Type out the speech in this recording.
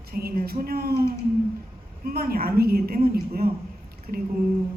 쟁이는 소년뿐만이 아니기 때문이고요. 그리고.